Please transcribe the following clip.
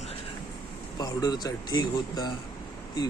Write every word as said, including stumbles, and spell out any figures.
पावडरचा ढीग होता. ती.